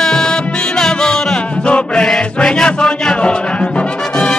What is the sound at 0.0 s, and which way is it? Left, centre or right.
Music, centre.